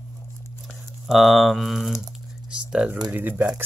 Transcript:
Is that really the back